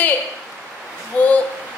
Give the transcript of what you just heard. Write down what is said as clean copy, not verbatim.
वो।